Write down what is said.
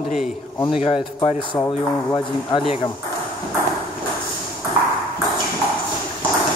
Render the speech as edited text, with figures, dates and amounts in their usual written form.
Андрей. Он играет в паре с Соловьевым Олегом.